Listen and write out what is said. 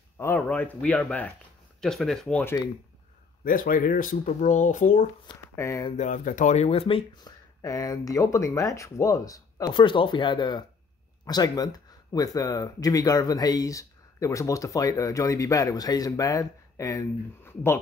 All right, we are back. Just finished watching this right here, SuperBrawl 4, and I've got Todd here with me. And the opening match was, first off, we had a segment with Jimmy Garvin, Hayes. They were supposed to fight Johnny B. Bad. It was Hayes and Bad, and Buck.